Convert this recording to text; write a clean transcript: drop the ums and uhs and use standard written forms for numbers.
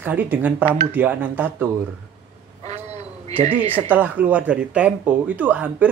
Sekali dengan Pramoedya Ananta Toer. Oh, iya, iya. Jadi setelah keluar dari Tempo itu hampir